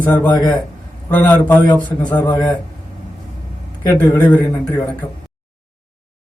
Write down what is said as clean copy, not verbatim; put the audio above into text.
சார்பாக, குடகனாறு பாதுகாப்பு சங்கம் சார்பாக கேட்டு விடைபெறுகிறேன். நன்றி, வணக்கம்.